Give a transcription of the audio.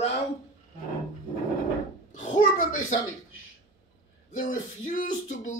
Around Churban Beis Hamikdash. They refused to believe.